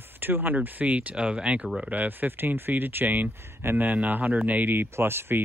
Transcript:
200 feet of anchor rode. I have 15 feet of chain and then 180 plus feet.